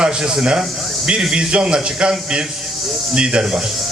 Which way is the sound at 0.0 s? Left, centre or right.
Centre.